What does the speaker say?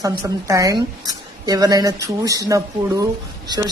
Some time ఎవరైనా చూసినప్పుడు.